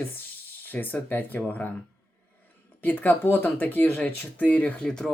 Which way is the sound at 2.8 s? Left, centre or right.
Left.